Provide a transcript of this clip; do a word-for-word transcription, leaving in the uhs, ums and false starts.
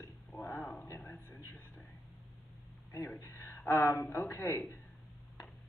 Yeah. Wow, that's interesting. Anyway, um, okay.